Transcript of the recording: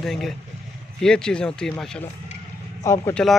देंगे। ये चीज़ें होती है माशाल्लाह। आपको चला।